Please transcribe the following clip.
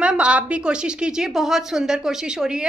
Ma'am आप भी कोशिश कीजिए, बहुत सुंदर कोशिश हो रही है।